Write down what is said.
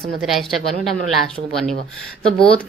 ବାସୁମତୀ ରାଇସ୍ଟା ବନିବ, ଏଇଟା ଆମର ଲାଷ୍ଟକୁ ବନିବ। ତ ବହୁତ।